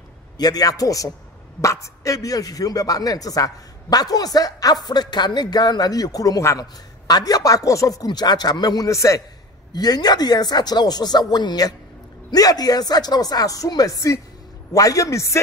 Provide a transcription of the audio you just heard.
Yɛde ato so, but ebi nhwehwɛmu bɛba ne nte saa. But wɔn sɛ Africa ne Ghana ne yɛ kurom ha no, adeɛ baako ɔsɔfo Kumchacha mahu ne sɛ yɛnya de yɛn nsa kyerɛ wɔ so sɛ wonyɛ, ne yɛde yɛn nsa kyerɛ wɔ sɛ asomasi wayɛ me se.